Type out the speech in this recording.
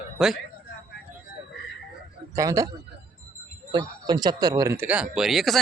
होय, काय म्हणता? 75पर्यंत का? बरं, एकच.